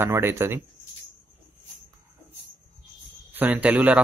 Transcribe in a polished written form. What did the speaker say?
Convert అవుతుంది. So నేను తెలుగులో.